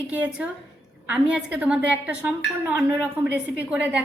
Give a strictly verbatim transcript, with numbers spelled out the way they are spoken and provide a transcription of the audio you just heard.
শিখিয়েছো। আমি আজকে তোমাদের একটা সম্পূর্ণ অন্যরকম রেসিপি করে।